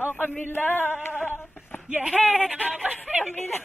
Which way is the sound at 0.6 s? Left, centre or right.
Left.